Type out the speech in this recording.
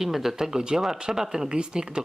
Do tego dzieła trzeba ten glistnik.